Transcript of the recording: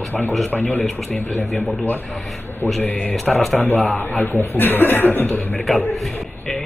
Los bancos españoles pues tienen presencia en Portugal, pues está arrastrando al conjunto del mercado.